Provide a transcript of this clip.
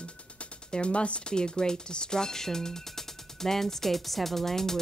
There must be a great destruction. Landscapes have a language.